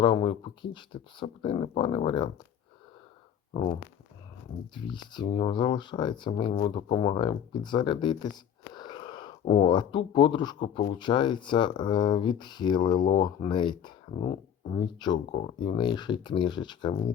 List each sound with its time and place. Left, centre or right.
0.0 s speech: centre
4.7 s speech: centre